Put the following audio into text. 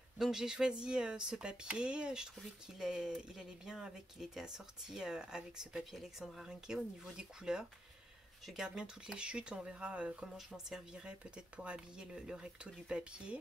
Donc j'ai choisi ce papier, je trouvais qu'il allait bien avec, il était assorti avec ce papier Alexandra Renke au niveau des couleurs. Je garde bien toutes les chutes, on verra comment je m'en servirai peut-être pour habiller le recto du papier.